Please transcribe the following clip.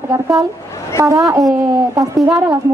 Patriarcal para castigar a las mujeres.